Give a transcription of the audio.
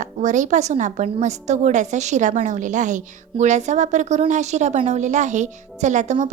वरईपासून आपण मस्त गोडाचा शिरा बनवलेला आहे. गुळाचा वापर करून हा शिरा बनवलेला आहे. चला तर मग.